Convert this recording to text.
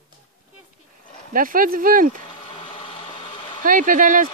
Dar fă-ți vânt! Hai, pedalează.